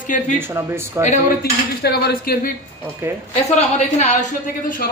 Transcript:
Square feet. 290 square. এটা করে 320 টাকা per square feet. এছাড়া আমার এখানে 250 থেকে তো।